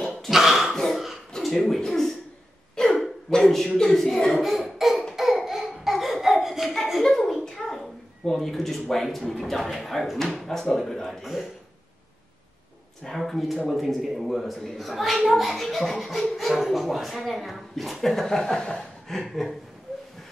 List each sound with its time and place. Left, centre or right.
0.3 s throat clearing: centre
0.7 s a sound: centre
1.4 s speech: centre
2.7 s hiccup: centre
3.3 s a sound: centre
5.1 s laughter: centre
7.0 s a sound: centre
8.3 s speech: centre
13.0 s speech: centre
19.0 s speech: centre